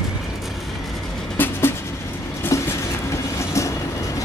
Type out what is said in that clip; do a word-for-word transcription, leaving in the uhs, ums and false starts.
(no speech)